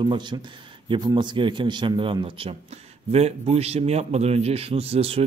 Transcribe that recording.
için yapılması gereken işlemleri anlatacağım. Ve bu işlemi yapmadan önce şunu size söyleyeyim.